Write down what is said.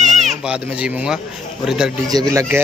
नहीं हूँ, बाद में जीमूंगा। और इधर डीजे भी लग गया।